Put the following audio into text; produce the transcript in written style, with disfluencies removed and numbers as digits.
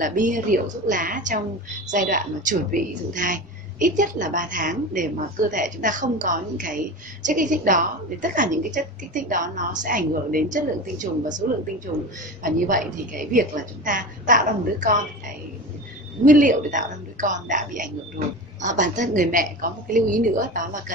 Là bia, rượu, thuốc lá trong giai đoạn mà chuẩn bị thụ thai ít nhất là 3 tháng để mà cơ thể chúng ta không có những cái chất kích thích đó, thì tất cả những cái chất kích thích đó nó sẽ ảnh hưởng đến chất lượng tinh trùng và số lượng tinh trùng, và như vậy thì cái việc là chúng ta tạo ra một đứa con, cái nguyên liệu để tạo ra một đứa con đã bị ảnh hưởng rồi. Bản thân người mẹ có một cái lưu ý nữa đó là cần.